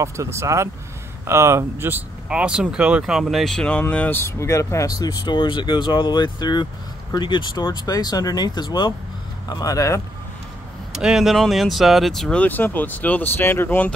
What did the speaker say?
Off to the side. Just awesome color combination on this. We got a pass-through storage that goes all the way through. Pretty good storage space underneath as well, I might add. And then on the inside, it's really simple. It's still the standard